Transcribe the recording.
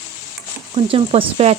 కొంచెం పసుపు యాడ్.